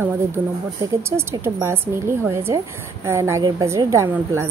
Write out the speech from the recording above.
আমাদের 2 নম্বর থেকে জাস্ট একটা বাস নিলেই হয়ে যায় নাগেরবাজারের ডায়মন্ড প্লাজা।